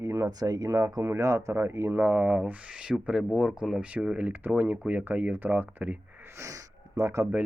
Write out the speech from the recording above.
І на цей, і на акумулятора, і на всю приборку, на всю електроніку, яка є в тракторі, на кабель.